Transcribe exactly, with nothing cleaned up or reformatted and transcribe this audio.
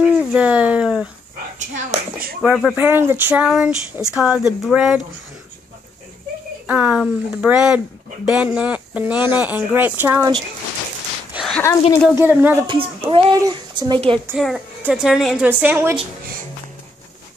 The challenge. We're preparing the challenge. It's called the bread, um, the bread, banana, banana and grape challenge. I'm gonna go get another piece of bread to make it turn to turn it into a sandwich.